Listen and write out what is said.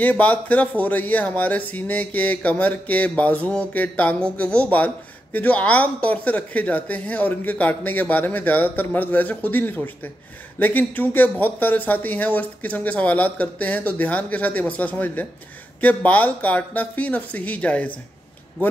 ये बात सिर्फ हो रही है हमारे सीने के, कमर के, बाजुओं के, टांगों के वो बाल कि जो आम तौर से रखे जाते हैं और इनके काटने के बारे में ज़्यादातर मर्द वैसे खुद ही नहीं सोचते, लेकिन चूंकि बहुत सारे साथी हैं वो इस किस्म के सवालात करते हैं तो ध्यान के साथ ये मसला समझ लें कि बाल काटना फ़ी नफ्स ही जायज़ है।